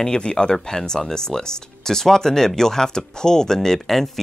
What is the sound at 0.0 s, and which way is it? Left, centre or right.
Speech, left.